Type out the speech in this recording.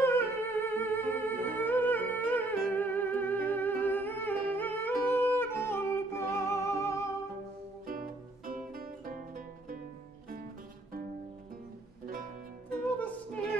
(no speech)